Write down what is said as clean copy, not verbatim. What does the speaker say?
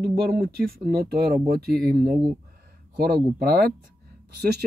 Добър мотив, но той работи и много хора го правят. По същия